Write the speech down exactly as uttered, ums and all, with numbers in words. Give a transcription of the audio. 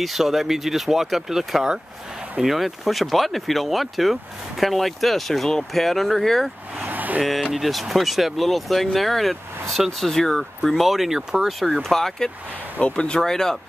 So that means you just walk up to the car and you don't have to push a button if you don't want to. Kind of like this. There's a little pad under here, and you just push that little thing there and it senses your remote in your purse or your pocket, opens right up.